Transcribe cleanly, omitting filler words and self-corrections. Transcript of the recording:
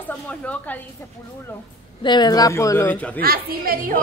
Somos locas, dice Pululo. De verdad, Pululo. No, yo no he dicho así. Así me dijo.